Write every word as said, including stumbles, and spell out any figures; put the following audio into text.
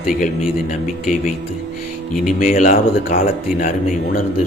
வார்த்தைகள் மீது நம்பிக்கை வைத்து இனிமேலாவது காலத்தின் அருமை உணர்ந்து.